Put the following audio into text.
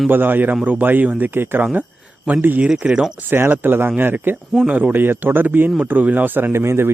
9,000 ரூபாய் வந்து கேட்குறாங்க. வண்டி இருக்கிற இடம் சேலத்தில் தாங்க இருக்குது. ஓனருடைய தொடர்பு எண் மற்றும் விலாசம் ரெண்டுமே இந்த.